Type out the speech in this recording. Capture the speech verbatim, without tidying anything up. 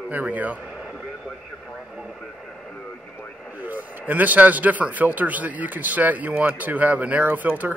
There we go. And this has different filters that you can set. You want to have a narrow filter.